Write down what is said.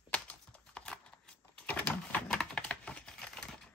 Okay.